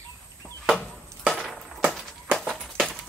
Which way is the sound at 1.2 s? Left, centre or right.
Centre.